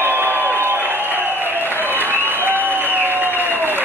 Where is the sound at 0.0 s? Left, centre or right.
Right.